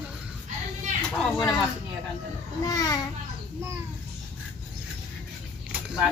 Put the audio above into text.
Mama bone ma fini kan.